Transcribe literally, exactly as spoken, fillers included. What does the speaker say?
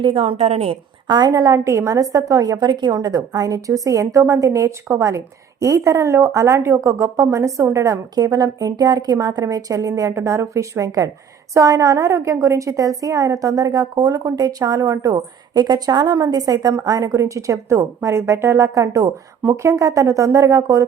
గా ఉంటారని, ఆయన లాంటి మనస్తత్వం ఎవరికీ ఉండదు. ఆయన చూసి ఎంతో మంది నేర్చుకోవాలి. ఈ తరంలో అలాంటి ఒక గొప్ప మనసు ఉండడం కేవలం ఎన్టీఆర్కి మాత్రమే చెల్లింది అంటున్నారు ఫిష్ వెంకట్. సో ఆయన అనారోగ్యం గురించి తెలిసి ఆయన తొందరగా కోలుకుంటే చాలు అంటూ ఇక చాలా మంది సైతం ఆయన గురించి చెప్తూ మరి బెటర్ లక్ అంటూ, ముఖ్యంగా తను తొందరగా కోలు.